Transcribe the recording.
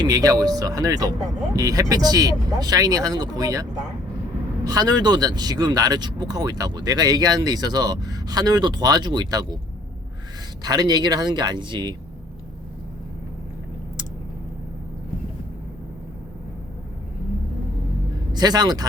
얘기하고 있어. 하늘도 이 햇빛이 shining 하는 거 보이냐? 하늘도 지금 나를 축복하고 있다고. 내가 얘기하는 데 있어서 하늘도 도와주고 있다고. 다른 얘기를 하는 게 아니지. 세상은 다.